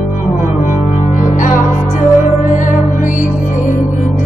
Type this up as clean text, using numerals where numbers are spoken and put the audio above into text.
After everything.